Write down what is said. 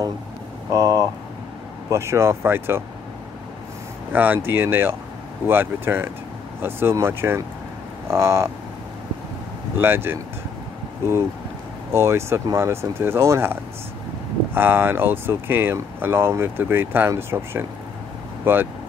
Bashar Fighter and DNA, who had returned, a Silver Merchant legend who always took matters into his own hands and also came along with the great time disruption. But